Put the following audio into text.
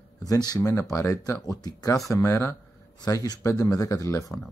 Δεν σημαίνει απαραίτητα ότι κάθε μέρα θα έχεις 5 με 10 τηλέφωνα.